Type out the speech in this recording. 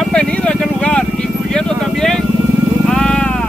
Han venido a este lugar, incluyendo también a